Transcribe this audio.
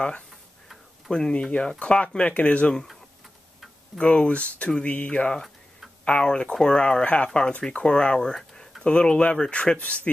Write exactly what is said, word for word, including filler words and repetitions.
Uh, when the uh, clock mechanism goes to the uh, hour, the quarter hour, half hour, and three quarter hour, the little lever trips the